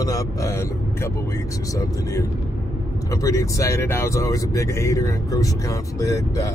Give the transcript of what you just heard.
Up in a couple weeks or something here. I'm pretty excited. I was always a big hater on Crucial Conflict.